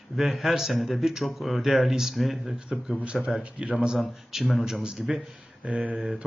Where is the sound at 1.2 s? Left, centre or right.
Centre.